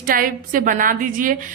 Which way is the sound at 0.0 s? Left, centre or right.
Right.